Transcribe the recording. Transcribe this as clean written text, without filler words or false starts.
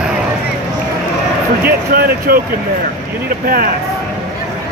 Forget trying to choke him there. You need a pass.